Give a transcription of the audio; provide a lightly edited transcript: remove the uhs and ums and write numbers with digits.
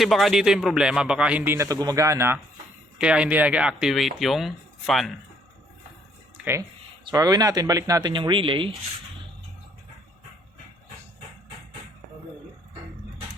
Baka dito yung problema, baka hindi na to gumagana, kaya hindi nag-activate yung fan. Okay? So gagawin natin, balik natin yung relay.